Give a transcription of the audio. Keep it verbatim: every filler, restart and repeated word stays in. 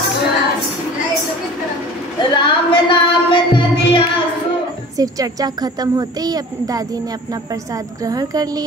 राम नाम नदिया। शिव चर्चा खत्म होते ही अपनी दादी ने अपना प्रसाद ग्रहण कर लिया।